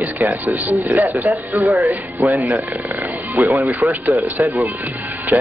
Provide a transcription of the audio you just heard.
Cats is That's the word. When we first said, well,